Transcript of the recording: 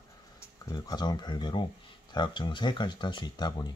그 과정은 별개로 자격증 3개까지 딸 수 있다 보니.